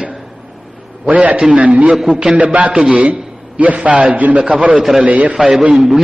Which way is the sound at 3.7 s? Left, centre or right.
Right.